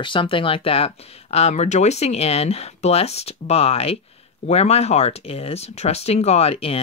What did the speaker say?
Something like that. Rejoicing in, blessed by, where my heart is, trusting God in.